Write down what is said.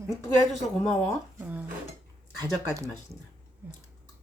이쁘게 해줘서 고마워. 과자까지 맛있네.